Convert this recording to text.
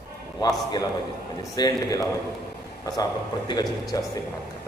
वास गेला पाहिजे, म्हणजे सेंट गेला पाहिजे, असं आपण प्रत्येकाची इच्छा असते भात.